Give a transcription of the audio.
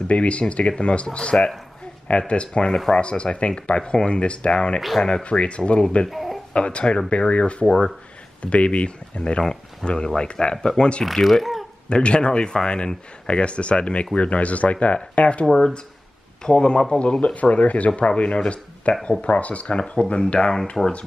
The baby seems to get the most upset at this point in the process. I think by pulling this down, it kind of creates a little bit of a tighter barrier for the baby, and they don't really like that. But once you do it, they're generally fine, and I guess decide to make weird noises like that. Afterwards, pull them up a little bit further, because you'll probably notice that whole process kind of pulled them down towards